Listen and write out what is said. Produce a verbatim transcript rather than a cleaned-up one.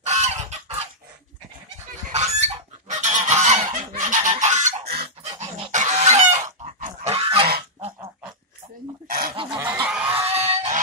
(no speech)